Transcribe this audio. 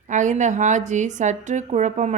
இந்த ஹாஜி சற்று குழப்பம்.